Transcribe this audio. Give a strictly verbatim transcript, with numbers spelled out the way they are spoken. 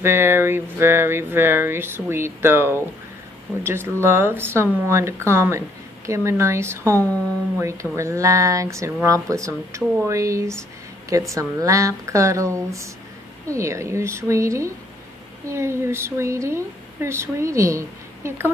Very, very, very sweet, though. We just love someone to come and give him a nice home where he can relax and romp with some toys, get some lap cuddles. Yeah, you sweetie. Yeah, you sweetie. You sweetie. Yeah, come.